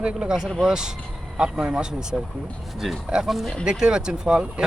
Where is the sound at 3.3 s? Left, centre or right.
Centre.